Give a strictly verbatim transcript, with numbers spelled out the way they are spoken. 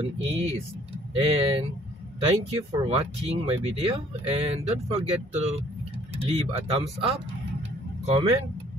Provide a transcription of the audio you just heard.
East. And thank you for watching my video, and don't forget to leave a thumbs up, comment,